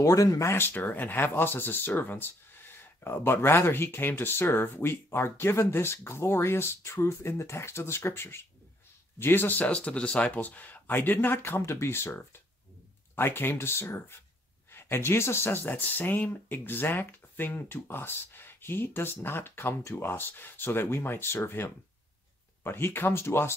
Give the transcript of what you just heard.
Lord and Master and have us as his servants, but rather he came to serve. We are given this glorious truth in the text of the Scriptures. Jesus says to the disciples, I did not come to be served. I came to serve. And Jesus says that same exact thing to us. He does not come to us so that we might serve him, but he comes to us